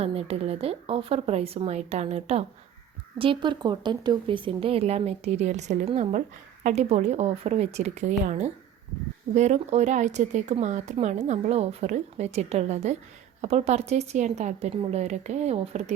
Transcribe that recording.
വന്നിട്ടുള്ളത് ഓഫർ പ്രൈസുമായിട്ടാണ് കേട്ടോ. ജയ്പൂർ കോട്ടൺ 2 പീസിന്റെ എല്ലാ മെറ്റീരിയൽസിലും നമ്മൾ അടിപൊളി ഓഫർ വെച്ചിരിക്കുകയാണ്. വെറും ഒരാഴ്ചത്തേക്ക് മാത്രമാണ് നമ്മൾ ഓഫർ വെച്ചിട്ടുള്ളത്. അപ്പോൾ പർച്ചേസ് ചെയ്യാൻ താല്പര്യമുള്ളവരൊക്കെ ഓഫർ.